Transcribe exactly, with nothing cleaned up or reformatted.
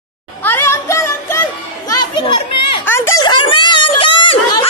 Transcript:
अरे uncle uncle आपके घर में, अंकल घर में, अंकल।